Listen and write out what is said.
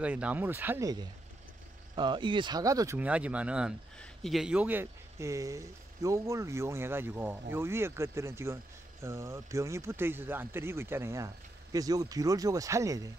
나무를 살려야 돼요. 이게 사과도 중요하지만은 이게 요게 요걸 이용해 가지고 요 위에 것들은 지금 병이 붙어 있어서 안 떨어지고 있잖아요. 그래서 요거 비료를 주고 살려야 돼.